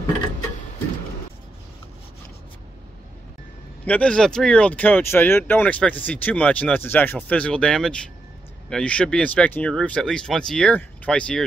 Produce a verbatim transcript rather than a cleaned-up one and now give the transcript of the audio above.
Now this is a three-year-old coach, so I don't expect to see too much unless it's actual physical damage. Now you should be inspecting your roofs at least once a year, twice a year.